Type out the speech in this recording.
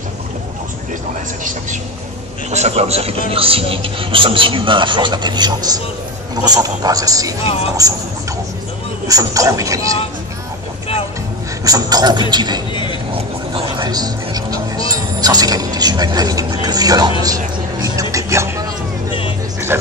L'abondance nous laisse dans l'insatisfaction. Notre savoir nous a fait devenir cyniques. Nous sommes inhumains à force d'intelligence. Nous ne ressentons pas assez et nous pensons beaucoup trop. Nous sommes trop mécanisés et nous manquons d'humanité. Nous sommes trop cultivés et nous manquons de tendresse et de gentillesse. Sans ces qualités humaines, la vie n'est plus que violence et tout est perdu. Mais la